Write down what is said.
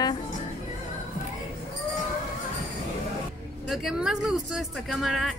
Lo que más me gustó de esta cámara